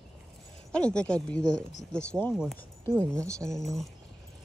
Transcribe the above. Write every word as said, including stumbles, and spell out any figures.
I didn't think I'd be the, this long with doing this. I didn't know.